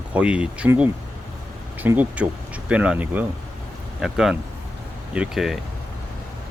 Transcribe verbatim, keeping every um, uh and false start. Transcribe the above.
거의 중국 중국 쪽 죽변란이고요. 약간 이렇게.